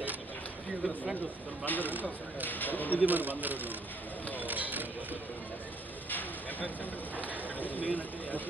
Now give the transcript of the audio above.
Front వస్తుంది బందరు, ఇది మన బందరు మెయిన్ అంటే.